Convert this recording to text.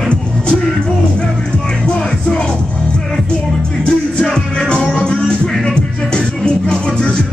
T-move heavy like Lysol. Metaphorically detailing it orally. Paint a picture, visual competition.